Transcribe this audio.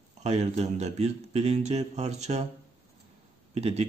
Ayırdığımda birinci parça, bir de dik.